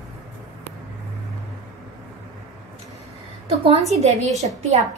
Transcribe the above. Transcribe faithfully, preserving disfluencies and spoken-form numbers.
तो कौन सी दैवीय शक्ति आपके